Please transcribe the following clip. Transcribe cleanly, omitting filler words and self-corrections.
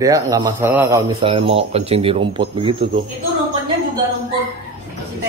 Dia nggak masalah kalau misalnya mau kencing di rumput begitu tuh. Itu rumputnya juga rumput.